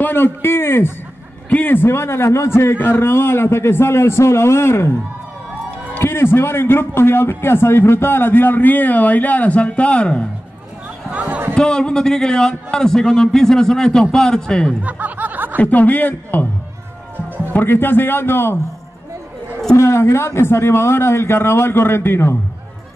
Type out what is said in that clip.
Bueno, ¿quiénes se van a las noches de carnaval hasta que salga el sol? A ver. ¿Quiénes se van en grupos de amigas a disfrutar, a tirar riega, a bailar, a saltar? Todo el mundo tiene que levantarse cuando empiecen a sonar estos parches, estos vientos, porque está llegando una de las grandes animadoras del carnaval correntino.